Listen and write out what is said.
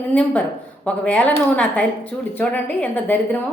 నిందింపరు. ఒకవేళ నువ్వు నా తల్లి చూడండి ఎంత దరిద్రమో.